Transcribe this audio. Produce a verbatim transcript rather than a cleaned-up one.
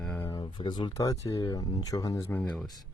В результаті нічого не змінилося.